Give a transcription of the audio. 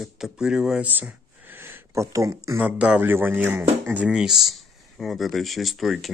Оттопыривается. Потом надавливанием вниз вот этой всей стойки.